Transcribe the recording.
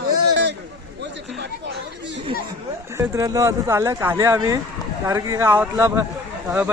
मित्रांनो, आता चाललं खाली आम्ही, कारण की गावातला.